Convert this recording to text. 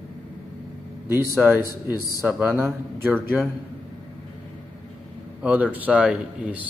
This side is Savannah, Georgia. Other side is